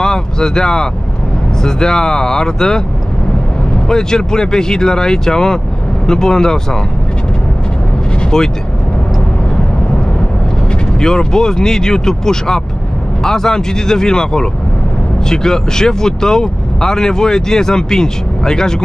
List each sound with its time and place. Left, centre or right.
0.0 s a sound: centre
1.6 s speech: centre
3.9 s speech: centre
8.2 s vehicle: centre
11.0 s speech: centre